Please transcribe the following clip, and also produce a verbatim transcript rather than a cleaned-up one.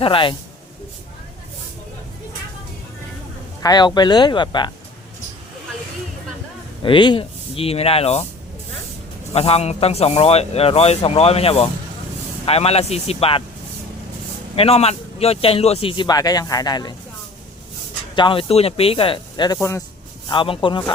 เท่าไหร่ ขายออกไปเลยว่ะปะ เฮ้ย ยี่ไม่ได้หรอ มาทางตั้งสองร้อยร้อยสองร้อยไม่ใช่บ่ ขายมาละสี่สิบบาท ไม่นอกมันยอดใจลวกสี่สิบบาทก็ยังขายได้เลย จองไปตู้เนี่ยปีก็ แล้วแต่คนเอาบางคนเขาก็